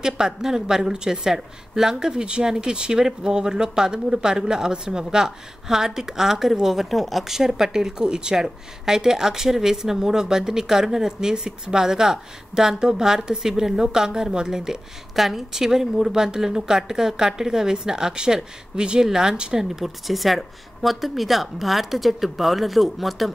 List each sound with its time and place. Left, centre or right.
0.0 s speech: centre
19.6 s speech: centre